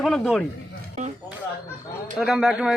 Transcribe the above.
কোনো দড়ি। Welcome back to my.